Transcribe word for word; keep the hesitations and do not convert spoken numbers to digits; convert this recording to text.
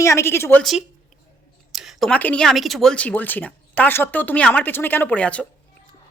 নিয়ে আমি কি কিছু বলছি? তোমাকে নিয়ে আমি কিছু বলছি? বলছি না। তা সত্ত্বেও তুমি আমার পেছনে কেন পড়ে আছো?